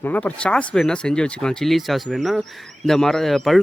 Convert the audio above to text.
அப்புறம் சாஸ் வேணால் செஞ்சு வச்சுக்கலாம். சில்லி சாஸ் வேணால் இந்த.